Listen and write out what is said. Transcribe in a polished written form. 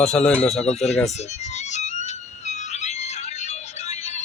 লইলো সকলদের কাছে।